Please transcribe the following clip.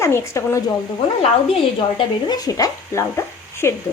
আমি এক্সট্রা কোনো জল দেবো না, লাউ দিয়ে যে জলটা বেরোবে সেটাই লাউটা সেদ্ধ।